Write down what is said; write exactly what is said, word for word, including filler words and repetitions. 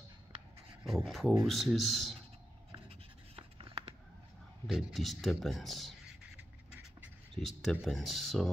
opposes the disturbance. Disturbance. So.